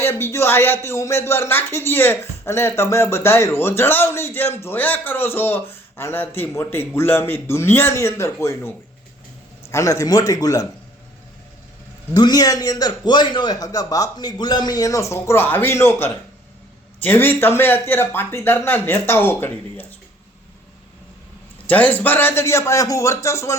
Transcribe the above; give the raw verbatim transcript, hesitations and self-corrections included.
બીજો આયાતી ઉમેદવાર નાખી દઈએ અને તમે બધાય રોજડાઓની જેમ જોયા કરો છો. આનાથી મોટી ગુલામી દુનિયાની અંદર કોઈ ન હોય. આનાથી મોટી ગુલામી દુનિયાની અંદર કોઈ ન હોય. હગા બાપની ગુલામી એનો છોકરો આવી ન કરે, જેવી તમે અત્યારે પાટીદારના નેતાઓ કરી રહ્યા છો. જયેશભાઈ રાદડિયા પાસે હું વર્ચસ્વ.